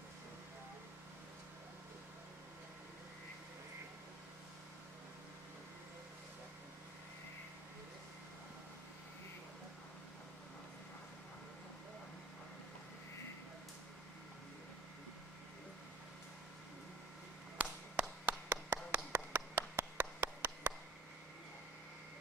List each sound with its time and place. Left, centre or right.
17.6 s clapping: centre